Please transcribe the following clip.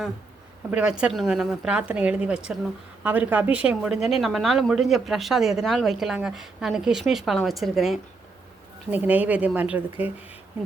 அப்படி வச்சிடணுங்க. நம்ம பிரார்த்தனை எழுதி வச்சிடணும். அவருக்கு அபிஷேகம் முடிஞ்சோடனே நம்மளால் முடிஞ்ச பிரசாதம் எதுனாலும் வைக்கலாங்க. நான் கிஷ்மிஷ் பழம் வச்சுருக்கிறேன் இன்றைக்கி நெய்வேத்தியம் பண்ணுறதுக்கு.